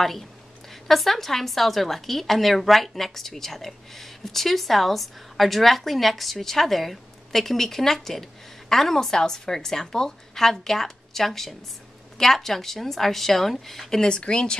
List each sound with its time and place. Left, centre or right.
0.8 s speech: centre
14.0 s speech: left